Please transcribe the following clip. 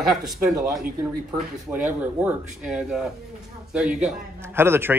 Have to spend a lot. You can repurpose whatever it works, and there you go. How do the trays